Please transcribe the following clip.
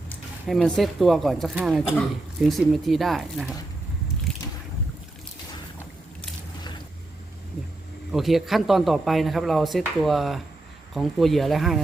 ให้มันเซตตัวก่อนสัก 5 นาทีถึง 10 นาทีได้นะครับ โอเค ขั้นตอนต่อไปนะครับ เราเซตตัว ของตัวเหยื่อแล้ว5นา